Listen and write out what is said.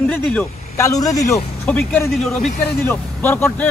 দিল, কালুরে দিল, সবিকরে দিল, রফিকরে দিল, বরকটরে।